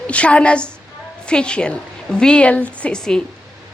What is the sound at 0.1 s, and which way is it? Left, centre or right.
A woman's voice, centre.